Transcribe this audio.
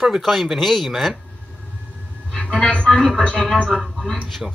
Probably can't even hear you, man. The next time you put your hands on a woman, She's gonna